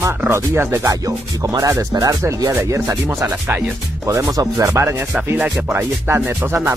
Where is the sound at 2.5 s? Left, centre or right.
Right.